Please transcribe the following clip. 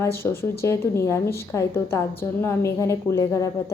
আমার শ্বশুর যেহেতু নিরামিষ খায়, তো তার জন্য আমি এখানে কুলেখাড়া পাতা।